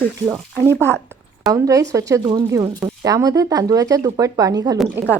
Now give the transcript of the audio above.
पिठलं आणि भात. ब्राऊन राईस स्वच्छ धुवून घेऊन त्यामध्ये तांदूळाच्या दुप्पट पाणी घालून एक.